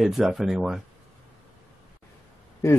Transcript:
Heads up anyway. Here's